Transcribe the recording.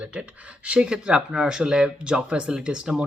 Related, সেই ক্ষেত্রে আপনার আসলে জব ফ্যাসিলিটিসটা।